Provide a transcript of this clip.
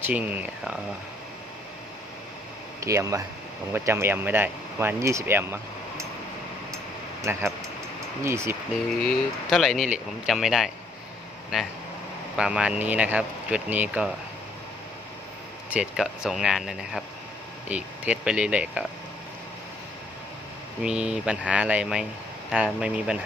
ชิ่ง กี่แอมป์วะผมก็จำแอมป์ไม่ได้ประมาณ 20 แอมป์มั้ง นะครับ 20 หรือเท่าไหร่นี่แหละผมจำไม่ได้ นะ ประมาณนี้นะครับ จุดนี้ก็ เสร็จก็ส่งงานเลยนะครับ อีก test ไปเรื่อยๆก็ มีปัญหาอะไรไหม ถ้าไม่มีปัญหา